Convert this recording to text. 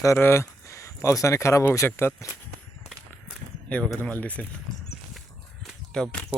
तर पावसाने खराब होऊ शकतात. हे बघा, तुम्हाला दिसेल टब.